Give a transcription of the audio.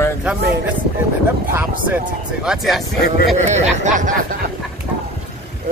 Come in, this ɛbɛ pam sɛ tete wate ase.